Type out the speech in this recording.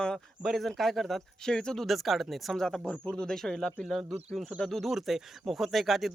बरेच जण काय करतात, शेळीचं दूधच काढत नाहीत. समजा आता भरपूर दूध आहे शेळीला, पिल्लं दूध पिऊन सुद्धा दूध उरतंय, मग होतंय का ते?